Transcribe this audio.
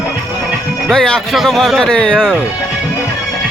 ভাই 100 কে ভর করে।